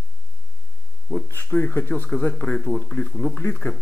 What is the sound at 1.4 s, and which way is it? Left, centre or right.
Speech, left.